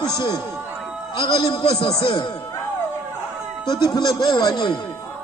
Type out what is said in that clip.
Shi, aghalimiqo sasü, totiphulo qo wani.